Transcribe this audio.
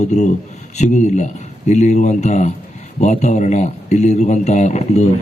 ಹೋದರೂ ಸಿಗುವುದಿಲ್ಲ. ಇಲ್ಲಿ ಇರುವಂಥ ವಾತಾವರಣ, ಇಲ್ಲಿ ಇರುವಂಥ ಒಂದು.